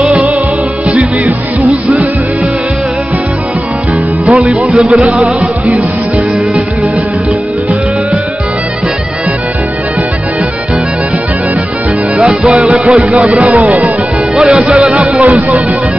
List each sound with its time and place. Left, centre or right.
0.0 s music: right
4.3 s speech: right
12.5 s speech: right
14.3 s speech: centre